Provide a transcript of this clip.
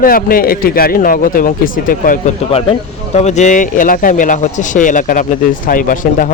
আপনি একটি গাড়ি নগদ এবং কিস্তিতে ক্রয় করতে পারবেন। তবে যে এলাকায় মেলা হচ্ছে সেই এলাকার আপনি যদি স্থায়ী বাসিন্দা হন।